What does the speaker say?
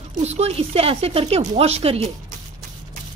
उसको इससे ऐसे करके वॉश करिए।